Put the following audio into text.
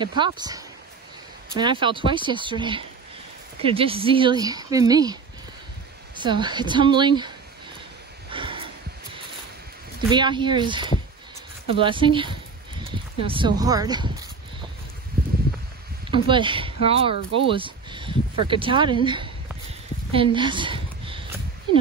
It pops. I mean, I fell twice yesterday. Could have just as easily been me. So it's humbling. To be out here is a blessing. You know, it's so hard. But our goal is for Katahdin, and that's, you know,